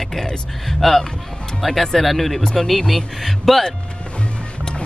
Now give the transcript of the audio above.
Guys. Like I said, I knew they was gonna need me, but.